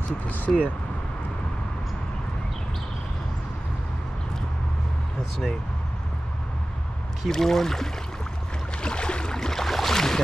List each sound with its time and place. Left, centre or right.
0.5 s speech: centre
7.2 s speech: centre
8.8 s a sound: left